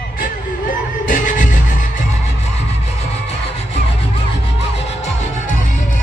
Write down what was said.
(no speech)